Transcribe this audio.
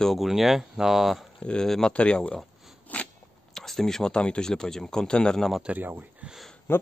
Ogólnie na materiały. O. Z tymi szmatami to źle powiedziałem. Kontener na materiały. No.